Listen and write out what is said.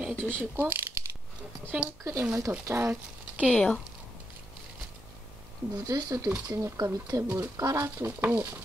해주시고 생크림을 더 짤게요. 묻을 수도 있으니까 밑에 물 깔아두고.